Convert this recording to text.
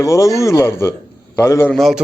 Oraya uyurlardı. Karyolanın altına.